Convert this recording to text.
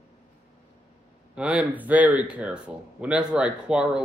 I am very careful whenever I quarrel